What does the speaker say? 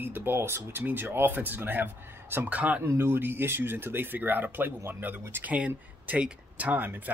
The ball, so which means your offense is going to have some continuity issues until they figure out how to play with one another, which can take time. In fact,